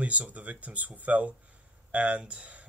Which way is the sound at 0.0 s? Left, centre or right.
Right.